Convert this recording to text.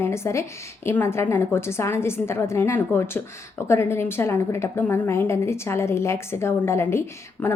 సరే ఈ మంత్రాన్ని అనుకోవచ్చు. స్నానం చేసిన తర్వాతనైనా అనుకోవచ్చు. ఒక 2 నిమిషాలు అనుకునేటప్పుడు మన మైండ్ అనేది చాలా రిలాక్స్గా ఉండాలండి. మనం.